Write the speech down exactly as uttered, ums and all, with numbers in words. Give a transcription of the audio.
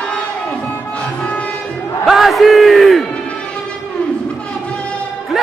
Vas-y.